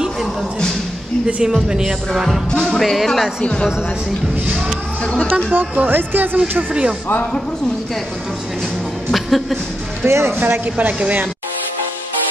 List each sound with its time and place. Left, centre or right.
0.0 s a sound: centre
1.2 s speech: centre
2.5 s music: centre
2.8 s speech: centre
5.0 s speech: centre
5.5 s speech: right
6.7 s speech: right
9.1 s a sound: centre
10.0 s speech: right
10.3 s speech: right